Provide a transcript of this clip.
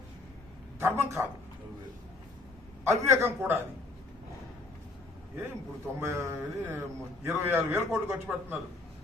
ధర్మం కాదు, అవివేకం కూడా అది. ఇప్పుడు 26,000 కోట్లు ఖర్చు పెడుతున్నారు.